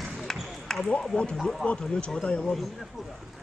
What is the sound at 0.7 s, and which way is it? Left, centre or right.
Ping, centre.